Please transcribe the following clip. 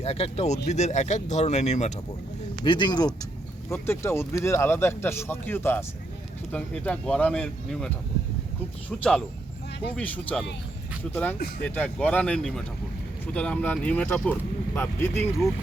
এক একটা উদ্ভিদের এক এক ধরনের pneumatophore, breathing root, প্রত্যেকটা উদ্ভিদের আলাদা একটা স্বকীয়তা আছে। সুতরাং এটা গরানের নিউমেটাফোর, খুব সুচালো, খুবই সুচালো। সুতরাং এটা গরানের নিউমেটাফোর। সুতরাং আমরা নিউমেটাফোর বা ব্রিদিং রুট।